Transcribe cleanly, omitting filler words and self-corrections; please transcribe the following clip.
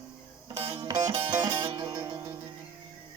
(no speech)